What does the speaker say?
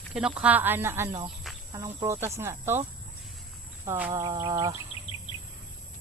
Kinukhaan na ano. Anong prutas nga to? Ah.